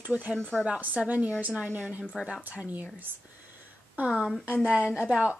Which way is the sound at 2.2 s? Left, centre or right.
Centre.